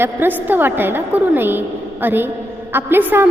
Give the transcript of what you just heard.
प्रस्थ वाटायला करू नये. अरे, आपले.